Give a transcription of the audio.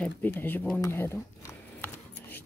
شابين عجبوني هادو.